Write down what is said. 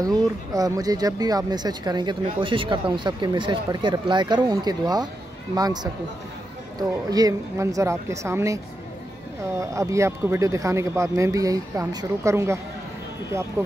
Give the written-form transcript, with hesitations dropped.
ज़रूर मुझे जब भी आप मैसेज करेंगे तो मैं कोशिश करता हूँ सबके मैसेज पढ़ के रिप्लाई करूँ, उनकी दुआ मांग सकूँ। तो ये मंज़र आपके सामने। अब ये आपको वीडियो दिखाने के बाद मैं भी यही काम शुरू करूँगा, क्योंकि आपको।